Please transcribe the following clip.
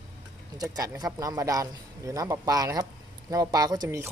มันจะกัดนะครับน้ำบาดาลหรือน้ำประปานะครับ น้ำประปาก็จะมี